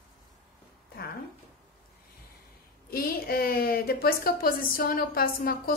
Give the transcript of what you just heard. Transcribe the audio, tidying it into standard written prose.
Tá? E depois que eu posiciono, eu passo uma